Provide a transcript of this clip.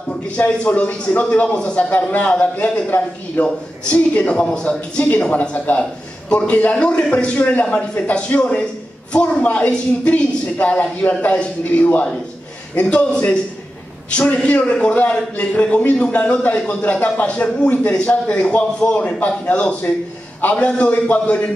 Porque ya eso lo dice, no te vamos a sacar nada, quédate tranquilo. Sí que nos van a sacar. Porque la no represión en las manifestaciones es intrínseca a las libertades individuales. Entonces, yo les quiero recordar, les recomiendo una nota de contratapa ayer muy interesante de Juan Forn en página 12, hablando de cuando en el